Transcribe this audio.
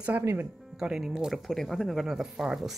So I haven't even got any more to put in. I think I've got another 5 or